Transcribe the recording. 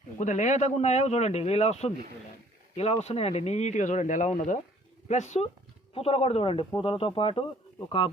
కొంచెం లేతగా ఉన్నాయో చూడండి, ఇలా వస్తుంది, ఇలా వస్తున్నాయండి నీట్గా. చూడండి ఎలా ఉన్నదో. ప్లస్ పూతలు కూడా చూడండి, పూతలతో పాటు కాపు.